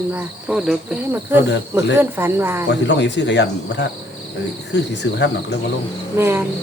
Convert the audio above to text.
ว่า โทรดึก เอ้ยเมื่อคืน โทรดึก เมื่อคืนฝันว่า ว่าสิลง FC ก็ยันบ่ทันเออคือสิซื้อบ่ทันเนาะก็เลยบ่ลง แม่น